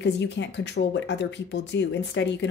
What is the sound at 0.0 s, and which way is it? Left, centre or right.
A woman's voice, left.